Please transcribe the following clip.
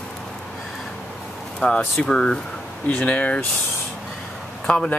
Super Legionnaires, Common.